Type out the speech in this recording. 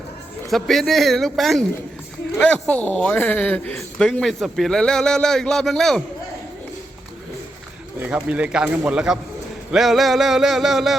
Speed ดิลูกแป้ง เร็วโอ้ย ตึงไม่ speed เลยเร็วเร็วเร็วอีกรอบนึงเร็ว นี่ครับมีรายการกันหมดแล้วครับเร็วเร็วเร็วเร็วเร็วเร็ว.